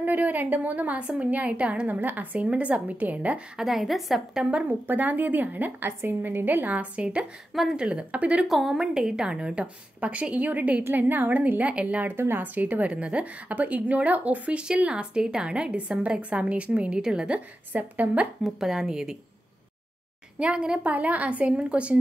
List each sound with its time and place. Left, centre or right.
0.0 s a woman's voice: right
3.5 s a woman's voice: centre
4.6 s speech: right
5.9 s a woman's voice: right
6.2 s a woman's voice: right
8.5 s a woman's voice: centre
8.7 s a woman's voice: centre; by 10.8 s right
10.8 s a woman's voice: right
12.2 s speech: right
12.5 s a woman's voice: right; by 17.4 s centre
17.7 s speech: right
18.6 s a woman's voice: centre
20.3 s a woman's voice: right
20.8 s a woman's voice: right